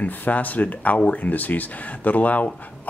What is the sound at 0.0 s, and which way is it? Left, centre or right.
Speech, left.